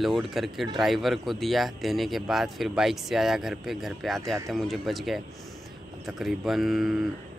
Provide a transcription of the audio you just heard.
Load करके driver को दिया। देने के बाद फिर बाइक से आया घर पे। घर पे आते आते मुझे बज गए तकरीबन।